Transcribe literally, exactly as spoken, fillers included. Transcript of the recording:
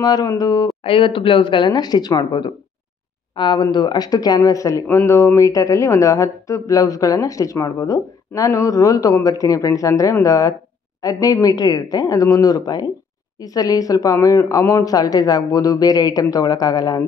ಸುಮಾರು ಒಂದು ಐವತ್ತು ಬ್ಲೌಸ್ಗಳನ್ನು ಸ್ಟಿಚ್ ಮಾಡ್ಬೋದು. ಆ ಒಂದು ಅಷ್ಟು ಕ್ಯಾನ್ವಾಸಲ್ಲಿ ಒಂದು ಮೀಟರಲ್ಲಿ ಒಂದು ಹತ್ತು ಬ್ಲೌಸ್ಗಳನ್ನು ಸ್ಟಿಚ್ ಮಾಡ್ಬೋದು. ನಾನು ರೋಲ್ ತೊಗೊಂಬರ್ತೀನಿ ಫ್ರೆಂಡ್ಸ್, ಅಂದರೆ ಒಂದು ಹದಿನೈದು ಮೀಟ್ರ್ ಇರುತ್ತೆ, ಅದು ಮುನ್ನೂರು ರೂಪಾಯಿ. ಈ ಸಲ ಸ್ವಲ್ಪ ಅಮೌ ಅಮೌಂಟ್ ಶಾರ್ಟೇಜ್ ಆಗ್ಬೋದು, ಬೇರೆ ಐಟಮ್ ತೊಗೊಳಕ್ಕಾಗಲ್ಲ ಅಂತ.